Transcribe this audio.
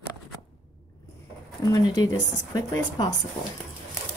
I'm going to do this as quickly as possible.